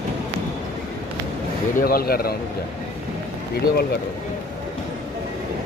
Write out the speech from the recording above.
Video call कर रहा हूँ, रुक जा, वीडियो कॉल कर रहा हूँ।